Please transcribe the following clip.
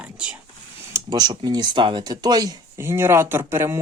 Бо щоб мені ставити той генератор.